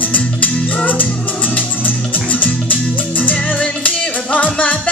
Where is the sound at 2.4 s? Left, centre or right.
Left.